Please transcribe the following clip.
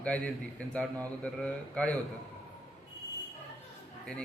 गाय दिली ती, त्यांचं आडनाव अगोदर काळे होतं. त्यांनी.